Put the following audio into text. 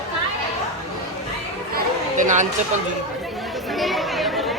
ते नानचं पण झूम.